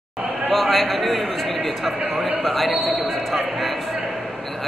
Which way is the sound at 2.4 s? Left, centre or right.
Centre.